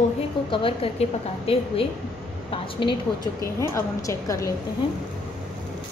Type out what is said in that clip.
पोहे को कवर करके पकाते हुए 5 मिनट हो चुके हैं। अब हम चेक कर लेते हैं।